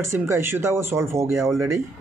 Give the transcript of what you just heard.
SIM का issue था वो सॉल्व हो गया ऑलरेडी।